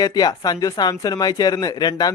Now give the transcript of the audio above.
എത്തിയ സഞ്ജു സാംസണുമായി ചേർന്ന് രണ്ടാം